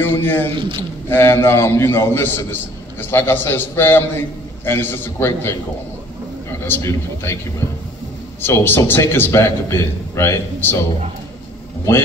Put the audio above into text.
Union, and you know, listen, it's like I said, it's family, and it's just a great thing going on. Oh, that's beautiful. Thank you, man. So take us back a bit, right? So when